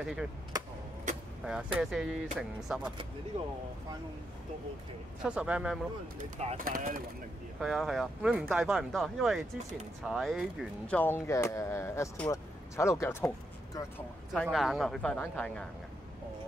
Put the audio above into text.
4寸。係啊，44乘10啊。你呢個翻工都 OK。 70 mm 咯。因為你大塊咧，你穩定啲啊。係啊係啊，你唔大塊唔得啊，因為之前踩原裝嘅 S2 咧，踩到腳痛。腳痛啊！太硬啊，佢塊板太硬啊。哦。